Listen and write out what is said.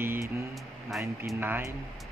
1999.